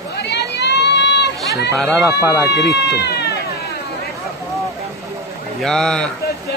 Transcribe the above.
Separadas para Cristo. Ya.